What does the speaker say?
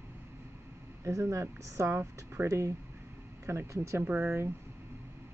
Isn't that soft, pretty, kind of contemporary?